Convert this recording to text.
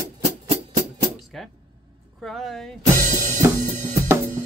With those, okay? Cry.